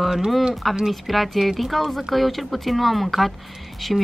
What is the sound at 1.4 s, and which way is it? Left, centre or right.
A woman's voice, centre.